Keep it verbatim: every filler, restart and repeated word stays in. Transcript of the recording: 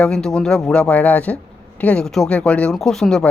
কিন্তু বন্ধুরা ভুড়া পায়রা আছে, ঠিক আছে। চোখের কোয়ালিটি দেখুন, খুব সুন্দর পায়রা।